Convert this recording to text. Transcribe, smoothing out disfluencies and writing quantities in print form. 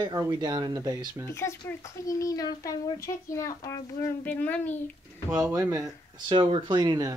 Are we down in the basement? Because we're cleaning up and we're checking out our worm bin. Let me... Well, wait a minute. So we're cleaning up.